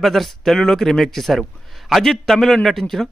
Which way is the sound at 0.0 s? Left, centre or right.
Centre.